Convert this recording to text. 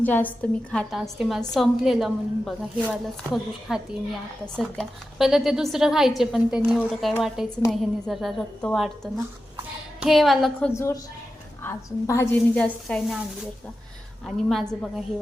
जास्त मी खात असते. माझं संपलेलं म्हणून बघा हे वालाच खजूर खाते मी आता सध्या. पहिलं ते दुसरं खायचे, पण त्यांनी एवढं काही वाटायचं नाही. ह्याने जरा रक्त वाढतं ना. हे वाला खजूर. अजून भाजी मी जास्त काही नाही आणली बरं का. आणि माझं बघा हे.